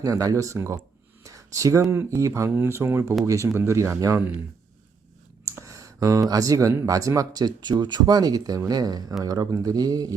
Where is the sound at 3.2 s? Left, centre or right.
Right.